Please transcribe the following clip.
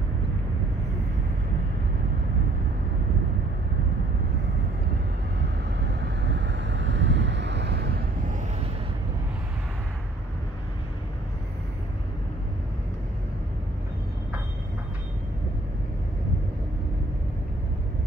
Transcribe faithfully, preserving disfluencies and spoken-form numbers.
(no speech)